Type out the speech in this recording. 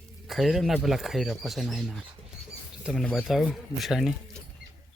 ખાઈ ના પેલા ખાઈ પછી નાહી નાખ. તો તમને બતાવું ઉષાની.